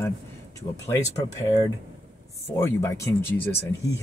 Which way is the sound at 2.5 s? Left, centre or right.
Centre.